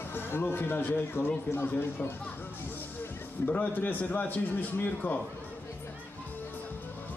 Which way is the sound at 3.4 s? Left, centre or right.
Left.